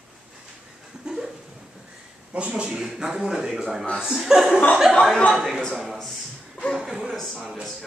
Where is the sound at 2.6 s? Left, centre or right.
Centre.